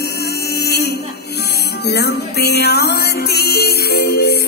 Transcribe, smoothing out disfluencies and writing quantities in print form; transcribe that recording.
लब पे आती है।